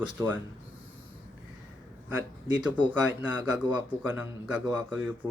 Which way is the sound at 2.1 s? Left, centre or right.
Centre.